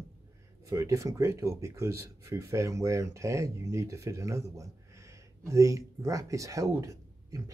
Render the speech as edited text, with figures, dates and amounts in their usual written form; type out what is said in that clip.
for a different grit, or because through fair and wear and tear you need to fit another one, the wrap is held in